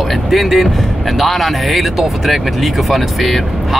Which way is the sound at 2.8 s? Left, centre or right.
Centre.